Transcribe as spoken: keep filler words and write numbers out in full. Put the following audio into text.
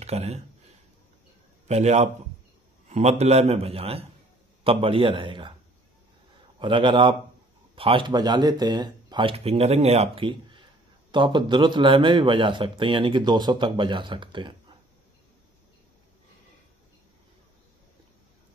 करें। पहले आप मध्य लय में बजाएं तब बढ़िया रहेगा। और अगर आप फास्ट बजा लेते हैं, फास्ट फिंगरिंग है आपकी, तो आप द्रुत लय में भी बजा सकते हैं, यानी कि दो सौ तक बजा सकते हैं।